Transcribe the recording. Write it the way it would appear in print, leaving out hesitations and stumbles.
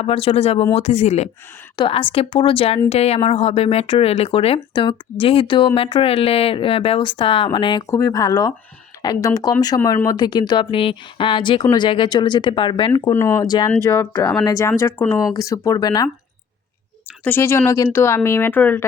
আবার চলে যাব মতিঝিলে। তো আজকে পুরো জার্নিটাই আমার হবে মেট্রো রেলে করে। তো যেহেতু মেট্রো রেলের ব্যবস্থা মানে খুবই ভালো, একদম কম সময়ের মধ্যে কিন্তু আপনি যে কোনো জায়গায় চলে যেতে পারবেন, কোনো যানজট মানে যানজট কোনো কিছু পড়বে না। তো সেই জন্য কিন্তু আমি মেট্রো রেলটা।